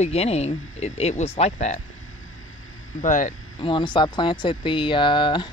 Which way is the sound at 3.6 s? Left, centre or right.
Centre.